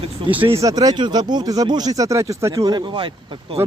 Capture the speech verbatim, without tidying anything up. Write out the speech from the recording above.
І шістдесят третю забув, ти забув шістдесят третю Не статтю? перебивайте так.